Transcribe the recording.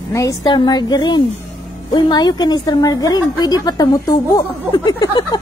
Na Star Margarine. Uy, maayo ka ni Star Margarine. Pwede pa ta motubo.